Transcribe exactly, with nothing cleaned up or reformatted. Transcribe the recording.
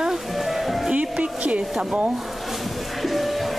E piquê, tá bom?